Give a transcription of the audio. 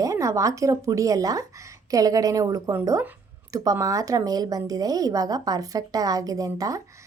ನಾವು ಹಾಕಿರೋ ಪುಡಿಯೆಲ್ಲ ಕೆಳಗಡೆನೆ ಉಳ್ಕೊಂಡು ತುಪ್ಪ ಮಾತ್ರ ಮೇಲೆ ಬಂದಿದೆ. ಇವಾಗ ಪರ್ಫೆಕ್ಟಾಗಿ ಆಗಿದೆ ಅಂತ.